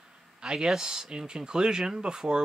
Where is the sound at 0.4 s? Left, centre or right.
Right.